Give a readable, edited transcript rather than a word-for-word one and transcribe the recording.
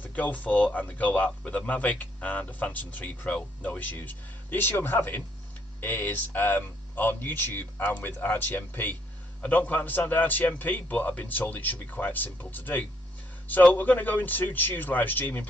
The Go 4 and the Go app with a Mavic and a Phantom 3 Pro, no issues. The issue I'm having is on YouTube and with RTMP. I don't quite understand RTMP, but I've been told it should be quite simple to do. So we're going to go into choose live streaming.